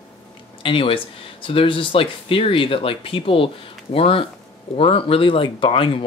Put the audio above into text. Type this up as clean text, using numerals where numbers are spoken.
Anyways, so there's this like theory that like people weren't really like buying